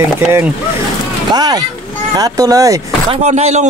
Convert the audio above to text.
ເກັ່ງໆ ໄປ ຫາຕູ້ເລີຍ ໄປ ພອນໄທລົງ